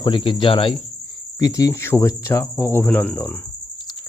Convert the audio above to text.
সকলকে জানাই প্রীতি, শুভেচ্ছা ও অভিনন্দন।